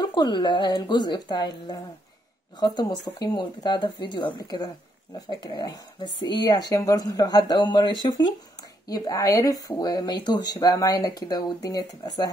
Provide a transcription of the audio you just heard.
لكم الجزء بتاع الخط المستقيم والبتاع ده في فيديو قبل كده، أنا فاكره يعني، بس إيه عشان برضه لو حد أول مرة يشوفني يبقى عارف وما يتوهش بقى معانا كده والدنيا تبقى سهلة.